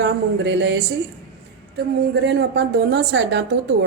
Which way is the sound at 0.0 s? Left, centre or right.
Right.